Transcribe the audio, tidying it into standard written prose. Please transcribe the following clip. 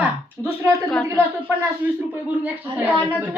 दुसऱ्या हॉटेलमध्ये गेलो असतो, 50-20 रुपये भरून एक्स्ट्रा.